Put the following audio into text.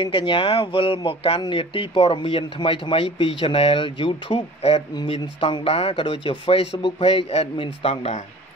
កញ្ញាវិលមកកាន់នាទីព័ត៌មានថ្មីថ្មីពី Channel YouTube Admin Standard ក៏ដូចជា Facebook Page Admin Standard។